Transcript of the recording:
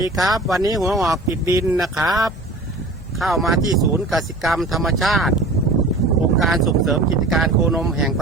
ดีครับ วันนี้หัวงอกติดดินนะครับ เข้ามาที่ศูนย์กสิกรรมธรรมชาติ องค์การส่งเสริมกิจการโคนมแห่ง